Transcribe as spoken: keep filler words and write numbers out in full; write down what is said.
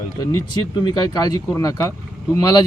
तर निश्चित तुम्ही काही काळजी करू नका. तुम्हाला.